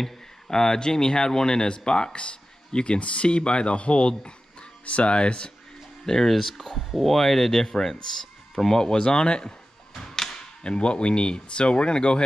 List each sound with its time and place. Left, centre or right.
0.5 s speech: left
6.0 s speech: centre; by 9.5 s left
9.9 s a sound: centre
10.6 s speech: left